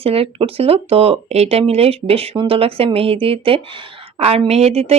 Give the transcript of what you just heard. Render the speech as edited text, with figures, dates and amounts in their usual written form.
Select করছিল, তো এইটা মিলে বেশ সুন্দর লাগছে মেহেদিতে। আর মেহেদিতে।